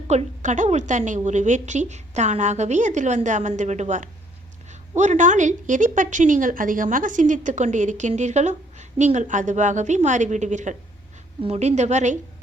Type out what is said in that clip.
கடவுள் தன்னை உருவேற்றி தானாகவே அதில் வந்து அமர்ந்து விடுவார். ஒரு நாளில் எதை பற்றி நீங்கள் அதிகமாக சிந்தித்துக் கொண்டு இருக்கின்றீர்களோ நீங்கள் அதுவாகவே மாறிவிடுவீர்கள். முடிந்தவரை.